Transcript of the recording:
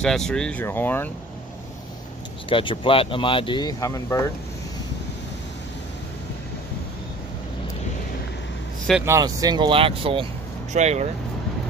Accessories, your horn. It's got your Platinum ID, Humminbird. Sitting on a single axle trailer.